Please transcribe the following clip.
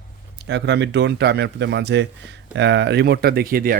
এখন আমি ড্রোনটা আমি আপনাদের মাঝে রিমোটটা দেখিয়ে দিই।